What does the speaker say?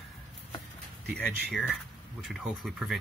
the edge here, which would hopefully prevent